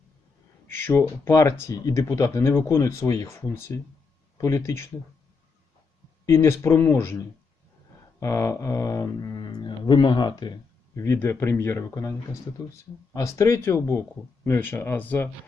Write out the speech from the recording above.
що партії і депутати не виконують своїх функцій політичних і неспроможні вимагати від прем'єра виконання Конституції. А з третього боку, ну, а з